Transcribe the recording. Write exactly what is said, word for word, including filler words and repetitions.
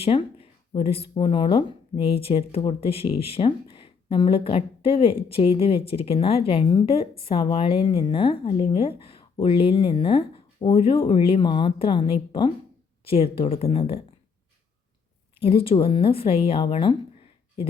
ശേഷം ഒരു സ്പൂണോളം നെയ്യ് ചേർത്ത് കൊടുത്ത ശേഷം നമ്മൾ കട്ട് ചെയ്ത് വെച്ചിരിക്കുന്ന രണ്ട് സവാളയിൽ നിന്ന് അല്ലെങ്കിൽ ഉള്ളിയിൽ നിന്ന് ഒരു ഉള്ളി മാത്രമാണ് ഇപ്പം ചേർത്ത് കൊടുക്കുന്നത്. ഇത് ചുവന്ന് ഫ്രൈ ആവണം. ഇത്.